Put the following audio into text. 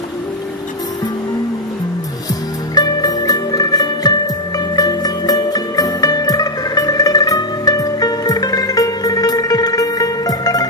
(no speech)